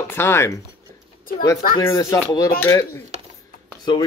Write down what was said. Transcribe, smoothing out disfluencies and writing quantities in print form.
Time. Let's clear this up a little bit so we